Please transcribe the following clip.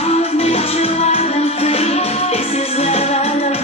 Of nature wild and free. This is where I love.